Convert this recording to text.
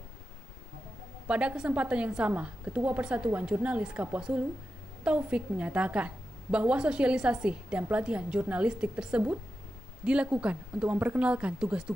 Pada kesempatan yang sama, Ketua Persatuan Jurnalis Kapuas Hulu, Taufik menyatakan bahwa sosialisasi dan pelatihan jurnalistik tersebut dilakukan untuk memperkenalkan tugas-tugas.